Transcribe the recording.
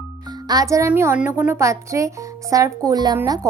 আজ আর আমি অন্য কোনো পাত্রে সার্ভ করলাম না।